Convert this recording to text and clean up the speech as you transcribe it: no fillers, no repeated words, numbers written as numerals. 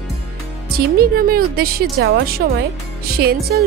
chimney গ্রামের উদ্দেশ্যে যাওয়ার সময় সেঞ্চল